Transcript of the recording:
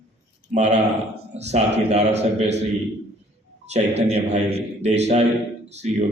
મારા સાથી ધારાસભ્ય શ્રી ચૈતન્યભાઈ દેસાઈ, શ્રી.